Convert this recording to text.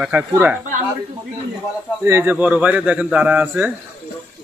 খায় পুরা। এই যে বড় ভাইরে দেখেন দাঁড়া আছে।